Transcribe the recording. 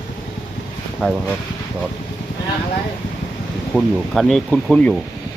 ใครวะครับจอด คุ้นอยู่คันนี้คุ้นๆอยู่